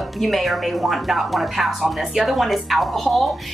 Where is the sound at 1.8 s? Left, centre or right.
Centre.